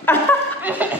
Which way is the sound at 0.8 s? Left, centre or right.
Centre.